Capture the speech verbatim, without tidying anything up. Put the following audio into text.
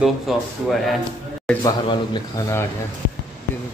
दो सौ टू आया है। बाहर वालों के लिए खाना आ गया।